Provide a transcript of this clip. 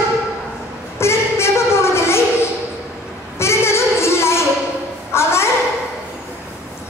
பிறக்கப் போவதில்லை, பிறந்ததும் இல்லை. அவர்.